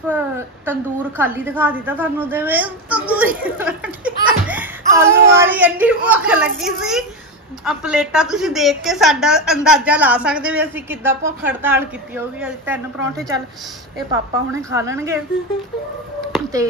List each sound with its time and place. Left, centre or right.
0.7 s a woman's voice: centre
14.5 s a woman's voice: centre